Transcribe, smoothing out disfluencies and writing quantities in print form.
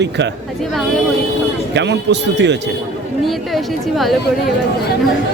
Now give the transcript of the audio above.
পরীক্ষা? আজকে বাংলা পরীক্ষা। কেমন প্রস্তুতি হয়েছে? নিয়ে তো এসেছি ভালো করে, এবার জানি না।